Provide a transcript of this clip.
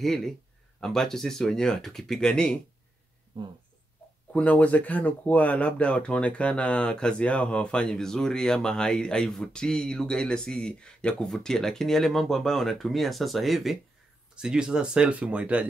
Kiswahili ambacho sisi wenyewe hatukipiganii, kuna uwezekano kuwa labda wataonekana kazi yao hawafanyi vizuri ama haivutii, lugha ile si ya kuvutia. Lakini yale mambo ambayo wanatumia sasa hivi, sijui sasa selfie mwahitaji.